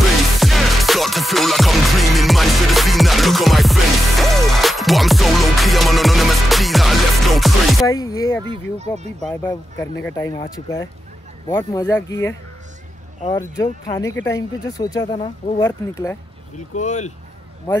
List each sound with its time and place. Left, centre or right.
0.4 s music: centre
7.9 s a sound: centre
9.2 s speech: centre
16.5 s speech: left